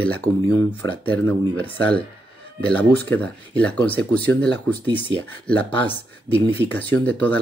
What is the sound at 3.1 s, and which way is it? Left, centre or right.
Speech, centre.